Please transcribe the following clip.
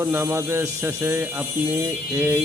নামাজের শেষে আপনি এই।